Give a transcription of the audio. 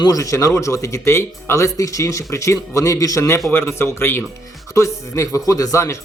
Можуть ще народжувати дітей, але з тих чи інших причин вони більше не повернуться в Україну. Хтось з них виходить заміж.